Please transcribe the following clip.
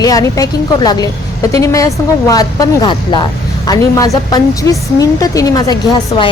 आणि पॅकिंग करू लागले. तर त्यांनी माझ्यासंग वाद पण घातला आणि माझा 25 मिनटं त्यांनी माझा गॅस वाया.